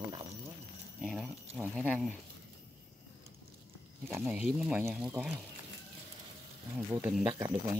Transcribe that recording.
Động quá. Nè đó, các bạn thấy nó ăn nè. Cái cảnh này hiếm lắm rồi nha, không có đâu. Đó, vô tình bắt gặp được bạn.